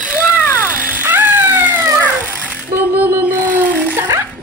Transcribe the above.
Boom boom boom boom. Sợ quá.